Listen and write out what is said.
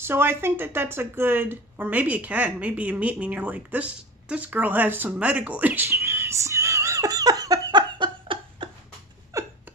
So I think that that's a good, or maybe you can, maybe you meet me and you're like, this girl has some medical issues.